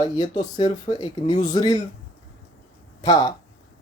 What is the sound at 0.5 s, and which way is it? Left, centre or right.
Speech, centre.